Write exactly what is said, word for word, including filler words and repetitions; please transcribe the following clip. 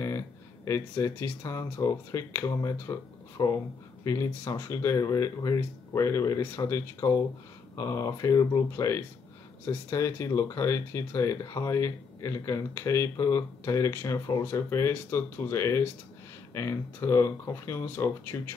At the distance of three kilometers from village Samshvilde, a very, very, very, very strategical, uh, favorable place. The state is located at high elegant cape direction from the west to the east and uh, confluence of Chukcha.